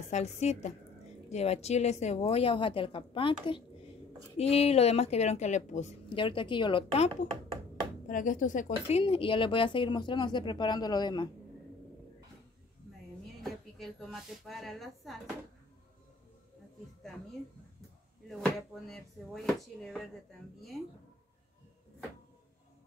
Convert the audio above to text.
Salsita. Lleva chile, cebolla, hojas de alcapate y lo demás que vieron que le puse. Ya ahorita aquí yo lo tapo para que esto se cocine y ya les voy a seguir mostrando, estoy preparando lo demás. Miren, ya piqué el tomate para la salsa. Aquí está, miren. Y le voy a poner cebolla y chile verde también.